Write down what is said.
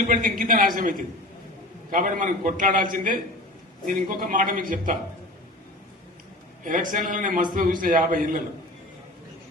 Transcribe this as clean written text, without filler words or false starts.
పెడితే ఇంకింత నాశనం అవుతుంది. కాబట్టి మనం కొట్లాడాల్సిందే. నేను ఇంకొక మాట మీకు చెప్తా. ఎలక్షన్లలో నేను మస్తుగా చూసిన 50 ఏళ్లలో.